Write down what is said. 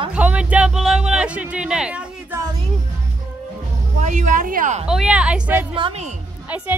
Comment down below what I should do next. Out here, darling. Why are you out here? Oh yeah, I said Where's mommy? I said.